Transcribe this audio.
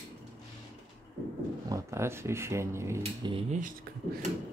Вот, освещение везде есть.